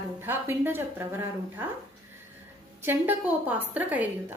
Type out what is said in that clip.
పిండజ ప్రవరారూఢ చండకోపాస్త్ర కైర్యుత.